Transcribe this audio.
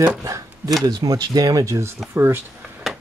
It did as much damage as the first.